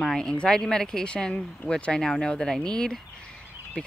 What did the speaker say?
My anxiety medication, which I now know that I need because